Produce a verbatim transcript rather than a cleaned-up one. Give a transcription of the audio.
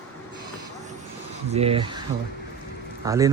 જે હાલીને.